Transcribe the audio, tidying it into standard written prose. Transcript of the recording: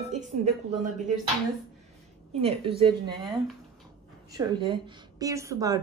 İkisini de kullanabilirsiniz. Yine üzerine şöyle bir su bardağı.